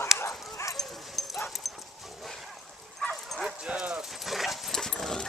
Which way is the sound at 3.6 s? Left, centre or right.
Centre.